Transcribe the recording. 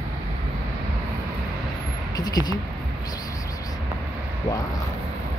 Kitty, kitty. Wow.